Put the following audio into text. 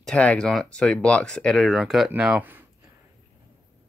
Tags on it, so it blocks edited or uncut. Now,